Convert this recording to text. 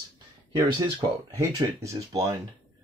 Here is his quote. Hatred is as blind.